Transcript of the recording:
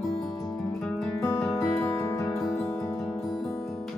(no speech)